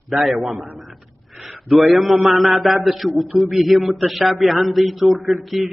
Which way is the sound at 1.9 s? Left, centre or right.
Centre.